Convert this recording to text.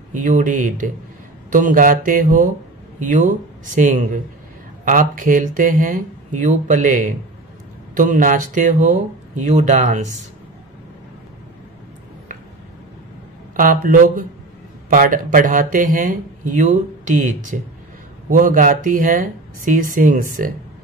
You read. तुम गाते हो, you sing. आप खेलते हैं, you play. तुम नाचते हो, you dance. आप लोग पढ़ाते हैं, you teach. वह गाती है, she sings.